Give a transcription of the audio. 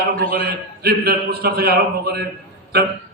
আরম্ভ করে, leaflet poster থেকে আরম্ভ করে।